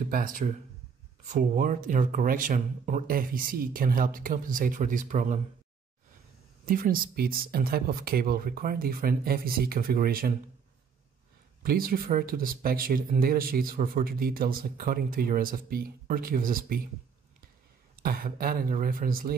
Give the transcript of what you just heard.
To pass through. Forward error correction, or FEC, can help to compensate for this problem. Different speeds and type of cable require different FEC configuration. Please refer to the spec sheet and data sheets for further details according to your SFP or QSFP. I have added a reference link.